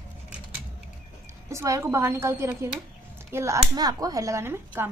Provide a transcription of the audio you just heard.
इस वायर को बाहर निकाल के रखिएगा, ये लास्ट में आपको हेड लगाने में काम।